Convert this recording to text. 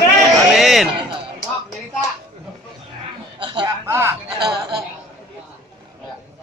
Amin.